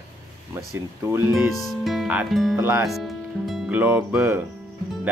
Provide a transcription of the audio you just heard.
mesin tulis, atlas, globe,